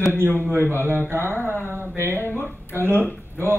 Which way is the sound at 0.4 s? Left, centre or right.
Right.